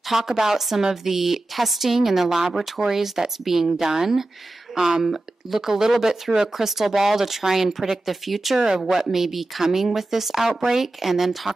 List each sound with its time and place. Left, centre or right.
0.3 s speech: centre
8.5 s speech: centre